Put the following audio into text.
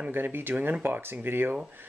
I'm going to be doing an unboxing video.